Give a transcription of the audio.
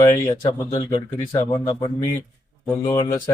आहे. याच्याबद्दल गडकरी साहेबांना पण मी बोललो. म्हणलं, साहेब.